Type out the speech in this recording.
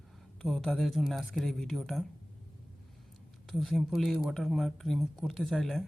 তো তাদের জন্য আজকের এই ভিডিওটা। তো simply watermark remove করতে চাইলে